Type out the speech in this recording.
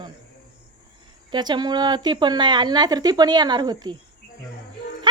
त्याच्यामुळं ती पण नाही आली, नाहीतर ती पण येणार होती.